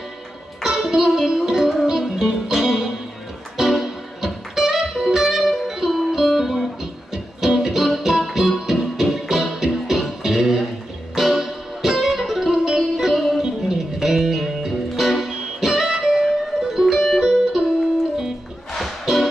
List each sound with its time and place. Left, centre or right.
0.6 s music: centre
17.2 s music: centre
18.7 s music: centre